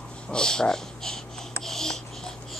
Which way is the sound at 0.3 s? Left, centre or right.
Centre.